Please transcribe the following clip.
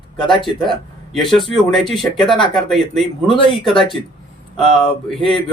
कदाचित यशस्वी होण्याची शक्यता नाकारता येत नाही, म्हणूनही कदाचित हे.